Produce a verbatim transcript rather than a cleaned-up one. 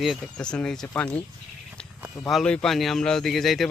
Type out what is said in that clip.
দিয়ে দেখতেছেন এই যে পানি, তো ভালোই পানি, আমরা ওদিকে যাইতে।